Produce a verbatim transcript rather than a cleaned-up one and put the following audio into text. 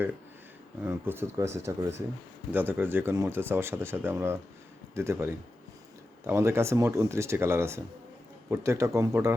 প্রস্তুত করার চেষ্টা করেছি, যাতে করে যে কোনো মুহূর্তে চাওয়ার সাথে সাথে আমরা দিতে পারি। তো আমাদের কাছে মোট উনত্রিশটি কালার আছে। প্রত্যেকটা কমফোর্টার।